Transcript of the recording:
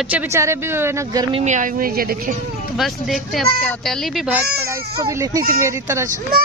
बच्चे बेचारे भी है ना गर्मी में आए हुए हैं, ये देखे। तो बस देखते हैं अब क्या होता है। अली भी भाग पड़ा, इसको भी लेनी थी मेरी तरह।